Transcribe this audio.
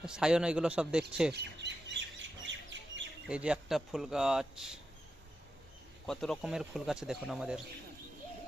সায়ন এগুলো সব দেখছে। এই যে একটা ফুল গাছ, কত রকমের ফুল গাছ দেখুন আমাদের।